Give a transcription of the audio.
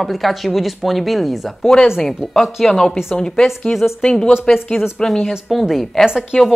aplicativo disponibiliza. Por exemplo, aqui ó, na opção de pesquisas, tem duas pesquisas para mim responder. Essa aqui eu vou